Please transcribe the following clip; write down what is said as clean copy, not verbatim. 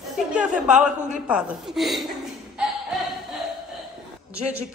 O que tem a ver bala com gripada? Dia de